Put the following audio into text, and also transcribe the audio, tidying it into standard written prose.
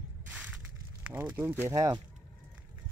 Đó, chú anh chị thấy không?